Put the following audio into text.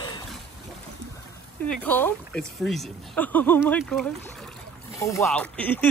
Is it cold? It's freezing. Oh my gosh. Oh wow.